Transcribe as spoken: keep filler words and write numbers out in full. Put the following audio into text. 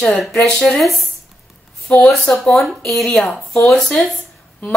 Pressure is force upon area. Force is